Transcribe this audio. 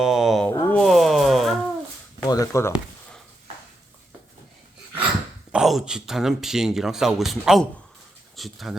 우와. 내 거다. 아우, 지타는 비행기랑 싸우고 있습니다. 아우, 지타는.